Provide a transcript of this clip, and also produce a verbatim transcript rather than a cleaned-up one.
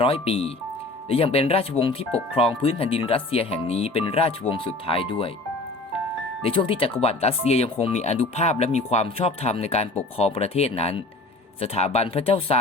ร้อยปี และยังเป็นราชวงศ์ที่ปกครองพื้นแผ่นดินรัสเซียแห่งนี้เป็นราชวงศ์สุดท้ายด้วย ในช่วงที่จักรวรรดิรัสเซียยังคงมีอานุภาพและมีความชอบธรรมในการปกครองประเทศนั้น สถาบันพระเจ้าซา